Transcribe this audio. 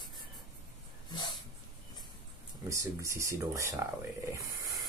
Mitsubishi Dosa we.